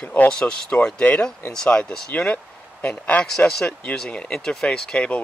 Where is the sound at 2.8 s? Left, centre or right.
Left.